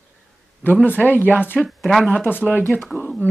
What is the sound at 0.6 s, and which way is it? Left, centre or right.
Speech, left.